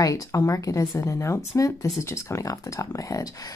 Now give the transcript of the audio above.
Right, I'll mark it as an announcement. This is just coming off the top of my head.